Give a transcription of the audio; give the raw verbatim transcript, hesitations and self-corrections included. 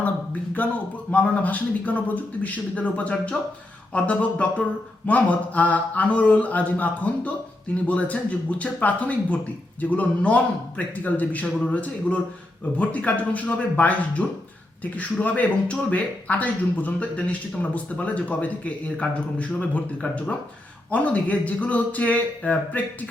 বিজ্ঞান ও মাওলানা ভাসানী বিজ্ঞান ও প্রযুক্তি বিশ্ববিদ্যালয়ের উপাচার্য অধ্যাপক ডক্টর মোহাম্মদ আনোয়ারুল আজিম আখন্দ তিনি বলেছেন যে গুচ্ছের প্রাথমিক ভর্তি, যেগুলো নন প্র্যাকটিক্যাল যে বিষয়গুলো রয়েছে, এগুলোর ভর্তি কার্যক্রম শুরু হবে বাইশ জুন থেকে শুরু হবে এবং চলবে আঠাশ জুন পর্যন্ত। এটা নিশ্চিত তোমরা বুঝতে পারলে যে কবে থেকে এর কার্যক্রম শুরু হবে, ভর্তির কার্যক্রম। অন্যদিকে যেগুলো হচ্ছে প্র্যাকটিক্যাল।